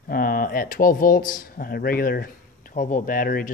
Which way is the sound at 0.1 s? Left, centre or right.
Left.